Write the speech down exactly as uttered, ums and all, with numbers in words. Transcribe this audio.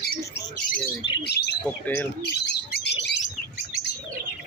ये देखिए कॉकटेल।